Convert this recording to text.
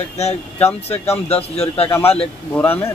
सकते हैं कम से कम 10,000 रुपया का माल एक बोरा में।